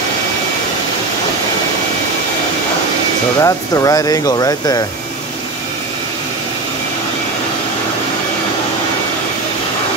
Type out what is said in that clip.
So that's the right angle right there.